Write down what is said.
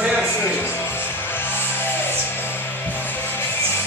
Hamstrings.